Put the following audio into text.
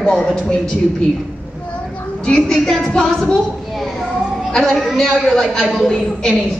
Between two people. Do you think that's possible? Yeah. I like, now you're like, I believe anything.